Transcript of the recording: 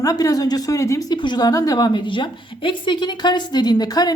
Biraz önce söylediğimiz ipuculardan devam edeceğim. Eksi 2'nin karesi dediğinde kare